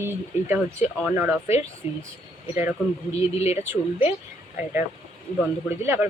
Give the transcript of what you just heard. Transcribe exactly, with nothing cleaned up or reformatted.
এইটা হচ্ছে অন আর অফের সুইচ। এটা এরকম ঘুরিয়ে দিলে এটা চলবে, আর এটা বন্ধ করে দিলে আবার।